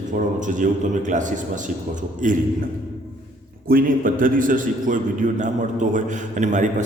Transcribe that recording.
શીખવાડવાનું છે, જેવું તમે ક્લાસીસમાં શીખો છો એ રીતના. કોઈને પદ્ધતિસર શીખવો હોય, વિડીયો ના મળતો હોય અને મારી પાસે.